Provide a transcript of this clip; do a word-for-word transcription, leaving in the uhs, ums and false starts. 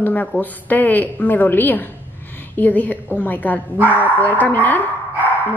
Cuando me acosté me dolía. Y yo dije, oh my God, no voy a poder caminar. No.